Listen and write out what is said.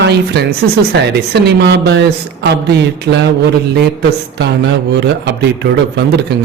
Hi friends, is sorry cinema buzz அப்டேட்டில் ஒரு லேட்டஸ்டான ஒரு அப்டேட்டோட வந்திருக்குங்க.